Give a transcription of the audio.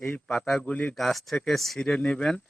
এই পাতাগুলি গাছ থেকে ছিঁড়ে নেবেন।